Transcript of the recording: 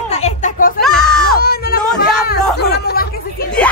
Estas cosas. ¡No! No, no la movas, no la movas que se siente.